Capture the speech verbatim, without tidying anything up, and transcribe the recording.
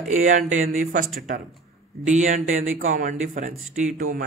ఏ అంటే ఏంది? First term. D అంటే ఏంది? Common difference. T two.